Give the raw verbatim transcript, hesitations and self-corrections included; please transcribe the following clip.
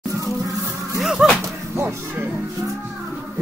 Oh shit.